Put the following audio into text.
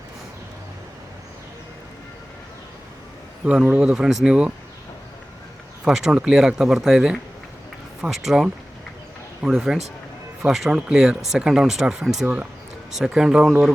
ಇವಾಗ ನೋಡ್ಬೋದು ಫ್ರೆಂಡ್ಸ್ ನೀವು, first round clear ಆಗ್ತಾ ಬರ್ತಾ ಇದೆ. ಫಸ್ಟ್ ರೌಂಡ್ ನೋಡಿ friends, first round clear, second round start friends. ಇವಾಗ ಸೆಕೆಂಡ್ ರೌಂಡ್ವರೆಗೂ.